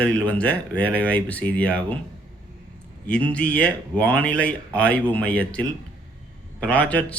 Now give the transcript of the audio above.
வந்த வேலைவாய்ப்பு செய்தியாகும். இந்திய வானிலை ஆய்வு மையத்தில் ப்ராஜெக்ட்.